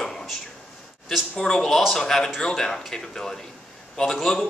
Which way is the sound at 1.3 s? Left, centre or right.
Centre.